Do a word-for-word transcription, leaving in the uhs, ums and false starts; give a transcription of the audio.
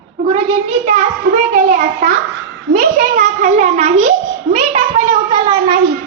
गुरुजींनी त्यास उभे केले असता, मी शेंगा खाल्ल्या नाही, मी टपले उचलला नाही.